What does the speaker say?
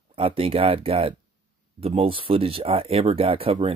I think I got the most footage I ever got covering